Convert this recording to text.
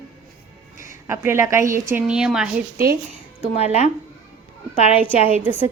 आपल्याला काही याचे नियम आहेत, ते तुम्हाला पाळायचे आहेत. जसं.